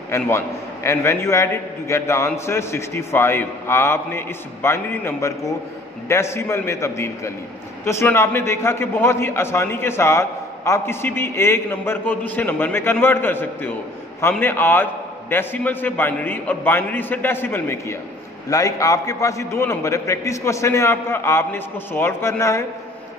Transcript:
And 1, and when you add it you get the answer 65। आपने इस binary number को decimal में तब्दील कर लिया। तो स्टूडेंट आपने देखा कि बहुत ही आसानी के साथ आप किसी भी एक नंबर को दूसरे नंबर में कन्वर्ट कर सकते हो। हमने आज डेसिमल से बाइनरी और बाइनरी से डेसिमल में किया। लाइक आपके पास ये दो नंबर है, प्रैक्टिस क्वेश्चन है आपका, आपने इसको सॉल्व करना है।